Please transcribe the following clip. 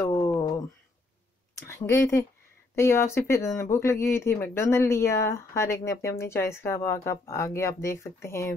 तो गए थे। तो ये आपसे फिर भूख लगी हुई थी, मैकडोनल्ड लिया, हर एक ने अपनी अपनी चॉइस का। आप आगे आप देख सकते हैं।